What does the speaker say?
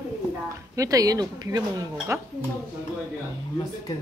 여기다 얘 넣고 비벼 먹는 건가? 맛있게.